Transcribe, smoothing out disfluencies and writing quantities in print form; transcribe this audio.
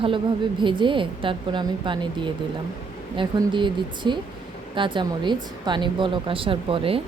ভালোভাবে ভেজে তারপর আমি পানি দিয়ে দিলাম। এখন দিয়ে দিচ্ছি কাঁচামরিচ। পানি বলক আসার পরে।